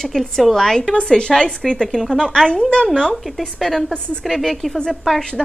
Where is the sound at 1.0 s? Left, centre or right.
Left.